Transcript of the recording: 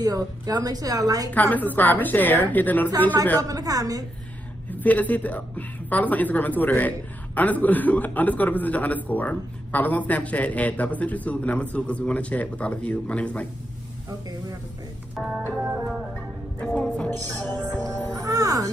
Y'all make sure y'all like, comment, subscribe, and share. Hit the notification bell. Like up in the comments. Follow us on Instagram and Twitter at underscore the potential underscore. Follow us on Snapchat at the potential 2, the number 2, because we want to chat with all of you. My name is Mike. Okay, we have a thing.